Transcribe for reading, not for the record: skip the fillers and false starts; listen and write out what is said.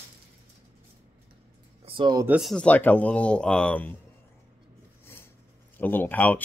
So this is like a little pouch.